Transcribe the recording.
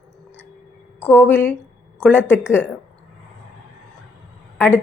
கோவில் குளத்துக்கு. அடுத்து.